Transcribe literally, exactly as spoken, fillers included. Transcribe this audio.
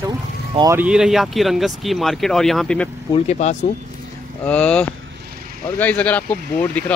और ये रही आपकी रंगस की मार्केट और यहाँ पे मैं पुल के पास हूँ। और गाइज अगर आपको बोर्ड दिख रहा।